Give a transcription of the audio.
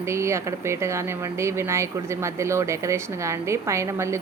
అక్కడ పీట కానివ్వండి, వినాయకుడిది మధ్యలో డెకరేషన్ కానివ్వండి, పైన మళ్ళీ.